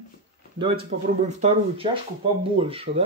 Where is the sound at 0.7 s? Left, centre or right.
Right.